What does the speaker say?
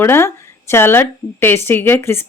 కూడా చాలా టేస్టీగా క్రిస్పీ.